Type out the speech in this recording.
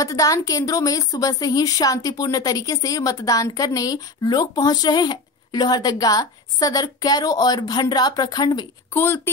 मतदान केंद्रों में सुबह से ही शांतिपूर्ण तरीके से मतदान करने लोग पहुंच रहे हैं। लोहरदगा, सदर, कैरो और भंडरा प्रखंड में कुल